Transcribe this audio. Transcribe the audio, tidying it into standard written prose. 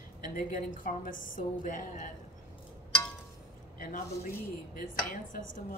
And they're getting karma so bad. And I believe it's ancestor.